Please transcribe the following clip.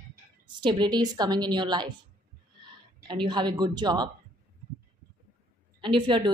Stability is coming in your life and you have a good job. And if you are